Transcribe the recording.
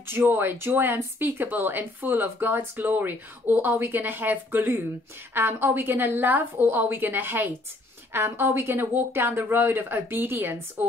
Joy, joy unspeakable and full of God's glory, or are we going to have gloom? Are we going to love or are we going to hate? Are we going to walk down the road of obedience